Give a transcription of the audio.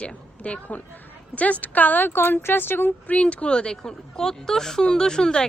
দেখুন, just colour contrast এবং প্রিন্টগুলো দেখুন, কত সুন্দর সুন্দর।